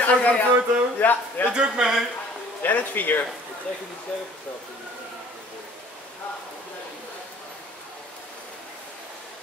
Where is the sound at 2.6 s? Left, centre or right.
Left.